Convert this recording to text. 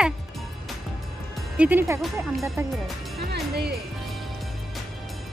इतनी फेंको कि अंदर तक ही रहे। हाँ, अंदर ही रहे।